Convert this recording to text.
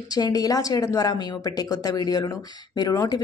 చేయండి. ఇలా చేయడం ద్వారా మేము పెట్టే కొత్త వీడియోలను మీరు.